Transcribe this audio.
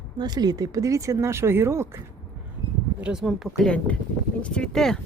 У нас літо. І подивіться на наш огірок. Зараз вам погляньте. Він цвіте.